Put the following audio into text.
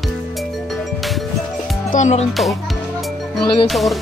Ito ano rin to oh. Ang lagay sa.